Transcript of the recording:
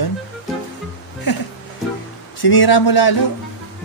Sinira mo lalo.